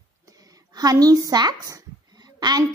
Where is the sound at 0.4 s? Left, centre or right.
Right.